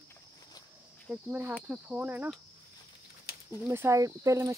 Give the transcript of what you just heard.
एक तो मेरे हाथ में फ़ोन है ना, मैं साइड पहले मैं।